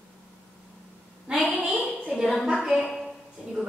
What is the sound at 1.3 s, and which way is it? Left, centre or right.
Speech, centre.